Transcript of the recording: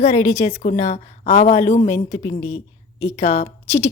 Ready చేసుకున్న ఆవాలు, మెంతిపిండి, ఇక.